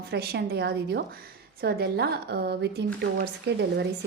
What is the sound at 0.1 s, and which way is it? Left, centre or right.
A woman's voice, right.